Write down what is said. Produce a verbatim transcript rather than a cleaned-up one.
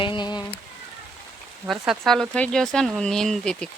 એને વરસાદ ચાલુ થઈ ગયો છે ને, હું નીંદતી હતી.